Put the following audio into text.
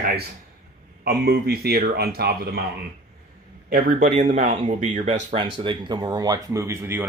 Guys, a movie theater on top of the mountain. Everybody in the mountain will be your best friend so they can come over and watch movies with you.